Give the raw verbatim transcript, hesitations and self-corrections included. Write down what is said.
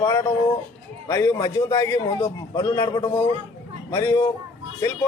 వాడటము మరియు మద్యం తాగి ముందు బండ్లు నడపటము మరియు సెల్ ఫోన్.